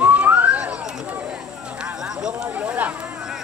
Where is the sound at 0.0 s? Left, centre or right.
Centre.